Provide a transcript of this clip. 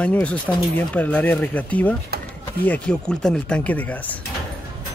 Eso está muy bien para el área recreativa. Y aquí ocultan el tanque de gas.